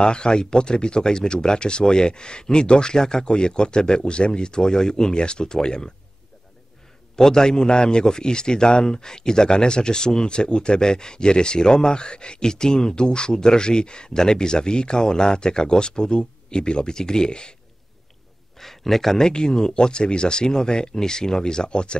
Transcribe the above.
I potrebitoga između braće svoje, ni došljaka koji je kod tebe u zemlji tvojoj u mjestu tvojem. Podaj mu najam njegov isti dan i da ga ne zađe sunce u tebe, jer je siromah i tim dušu drži, da ne bi zavikao nate ka Gospodu i bilo bi ti grijeh. Neka ne ginu ocevi za sinove, ni sinovi za oceve.